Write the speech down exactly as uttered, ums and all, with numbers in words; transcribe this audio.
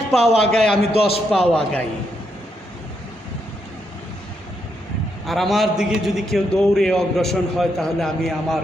পাও আগায়, আমি দশ পাও আগাই। আর আমার দিকে যদি কেউ দৌড়ে অগ্রসর হয়, তাহলে আমি আমার।